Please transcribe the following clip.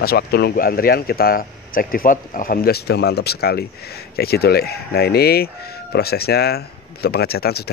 Pas waktu nunggu antrian kita cek di Ford, alhamdulillah sudah mantap sekali kayak gitu, Lek. Nah, ini prosesnya untuk pengecatan sudah.